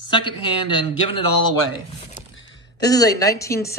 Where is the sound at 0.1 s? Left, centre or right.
Centre.